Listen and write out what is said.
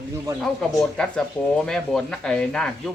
อยู่บ่ เอากระโบสถ์กัสสโปแม่โบสถ์ไอ้นาคอยู่